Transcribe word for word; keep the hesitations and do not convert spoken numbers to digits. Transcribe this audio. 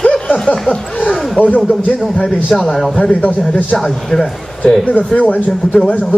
OK，我们今天从台北下来哦，台北到现在还在下雨，对不对？对。那个 feel 完全不对，我还想说。